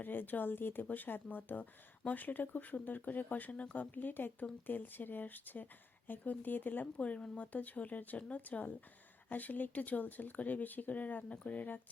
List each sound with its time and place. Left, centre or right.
0.0 s speech: left
6.9 s speech: left